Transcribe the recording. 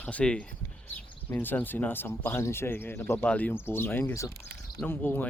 Kasi minsan sinasampahan siya eh, kaya nababali yung puno. Ayun guys, oh. Anong bunga?